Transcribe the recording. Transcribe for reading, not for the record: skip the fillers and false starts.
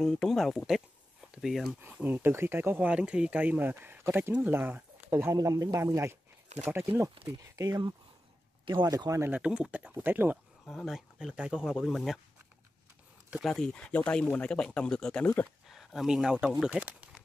Trúng vào vụ Tết. Tại vì từ khi cây có hoa đến khi cây mà có trái chín là từ 25 đến 30 ngày là có trái chín luôn. Thì cái hoa đợt hoa này là trúng vụ Tết luôn ạ. Đó, đây là cây có hoa của bên mình nha. Thực ra thì dâu tây mùa này các bạn trồng được ở cả nước rồi, miền nào trồng cũng được hết.